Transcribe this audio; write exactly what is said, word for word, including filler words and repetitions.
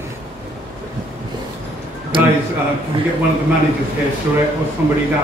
Guys, uh, can we get one of the managers here, Suret, or somebody down?